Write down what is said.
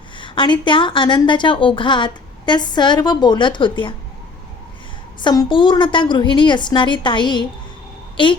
आणि त्या आनंदाच्या ओघात त्या सर्व बोलत होत्या. संपूर्णतः गृहिणी असणारी ताई एक.